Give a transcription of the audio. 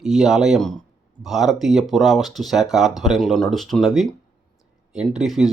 ఈ ఆలయం భారతీయ పురావస్తు శాఖ ఆధ్వర్యంలో నడుస్తున్నది. Entry fee.